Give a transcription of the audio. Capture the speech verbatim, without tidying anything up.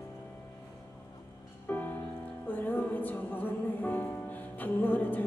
외로움을 좀 원해 빗노래.